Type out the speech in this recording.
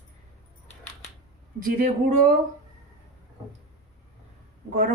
জিরে গুঁড়ো, গরম।